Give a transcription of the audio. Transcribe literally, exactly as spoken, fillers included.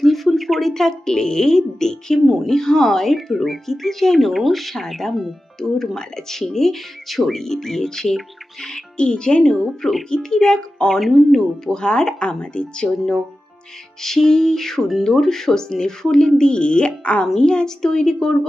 ফুল পড়ে থাকলে দেখে মনে হয় প্রকৃতি যেন সাদা মুক্তোর মালা ছিঁড়ে ছড়িয়ে দিয়েছে। এ যেন প্রকৃতির এক অনন্য উপহার আমাদের জন্য। সেই সুন্দর সজনে ফুল দিয়ে আমি আজ তৈরি করব।